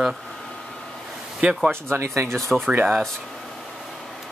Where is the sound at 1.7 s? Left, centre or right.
Right.